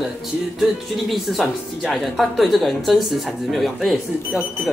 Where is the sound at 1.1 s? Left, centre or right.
Centre.